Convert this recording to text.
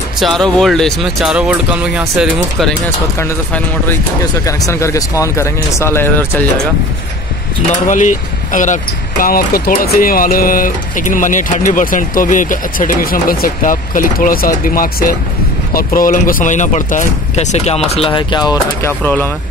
चारों बोल्ट है इसमें, चारों बोल्ट को हम लोग यहाँ से रिमूव करेंगे। इसके बाद condenser fan motor करके इसका कनेक्शन करके इसको ऑन करेंगे, इंशाल्लाह एरर चल जाएगा। नॉर्मली अगर आप काम आपको थोड़ा सा ही मालूम है लेकिन मनी 30% तो भी एक अच्छा टेक्नीशियन बन सकता है। आप खाली थोड़ा सा दिमाग से और प्रॉब्लम को समझना पड़ता है, कैसे क्या मसला है, क्या हो रहा है, क्या प्रॉब्लम है।